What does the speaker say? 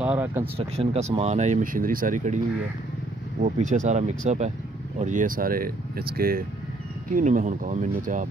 सारा कंस्ट्रक्शन का सामान है, ये मशीनरी सारी खड़ी हुई है, वो पीछे सारा मिक्सअप है और ये सारे इसके की मैं हूँ कहूँ मैनू तो आप।